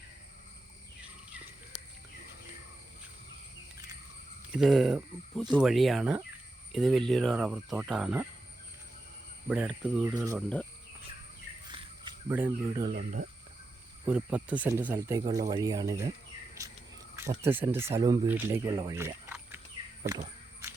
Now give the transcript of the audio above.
ഇത് പൊതുവഴിയാണ്. ഇത് വലിയൊരു റബ്ബർ തോട്ടമാണ്. ഇവിടെ അടുത്ത് വീടുകളുണ്ട്, ഇവിടെയും വീടുകളുണ്ട്. ഒരു 10 സെൻറ്റ് സ്ഥലത്തേക്കുള്ള വഴിയാണിത്. 10 സെൻറ്റ് സ്ഥലവും വീട്ടിലേക്കുള്ള വഴിയാണ് കേട്ടോ.